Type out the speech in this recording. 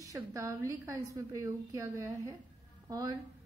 शब्दावली का इसमें प्रयोग किया गया है और।